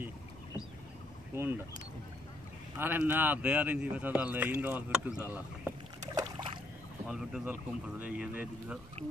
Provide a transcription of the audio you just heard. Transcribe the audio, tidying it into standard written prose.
কোনটা? আরে না, 1.5 ইঞ্চি পেঁচা জাল, কিন্তু অল্প একটু জাল আছে, অল্প একটু জল কম পড়ছে। এইখানে এদিকে।